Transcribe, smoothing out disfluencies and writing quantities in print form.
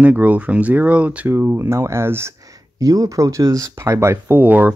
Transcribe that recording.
Integral from 0 to, now as u approaches pi by 4,